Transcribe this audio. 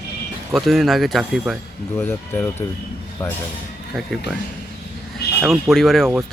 কতদিন আগে চাকরি পায়? 2013-তে পায় চাকরি। চাকরি পায়। এখন পরিবারের অবস্থা।